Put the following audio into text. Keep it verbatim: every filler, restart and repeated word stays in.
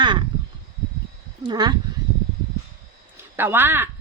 นะ แต่ว่า